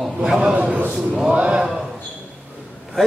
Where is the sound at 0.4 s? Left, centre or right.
Right.